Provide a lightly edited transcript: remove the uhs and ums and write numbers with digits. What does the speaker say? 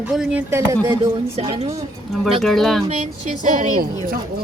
Goal niya talaga doon sa ano. Hamburger lang. Nag-comment siya sa review. Isang.